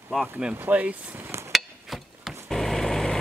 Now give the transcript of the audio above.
Lock them in place.